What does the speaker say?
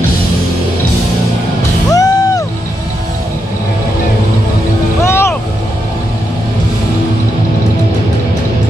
Woo! Oh!